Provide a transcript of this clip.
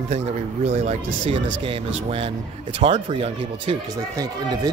Thing that we really like to see in this game is when it's hard for young people too, because they think individually.